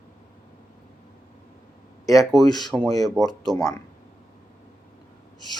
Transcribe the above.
একই সময়ে বর্তমান।